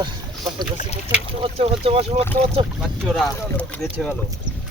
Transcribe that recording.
বাচ্চা বাচ্চা বাচ্চা বাচ্চা বাচ্চা বাচ্চা বাচ্চারা বেঁচে গেল।